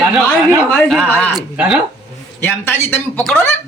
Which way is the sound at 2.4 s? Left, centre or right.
Left.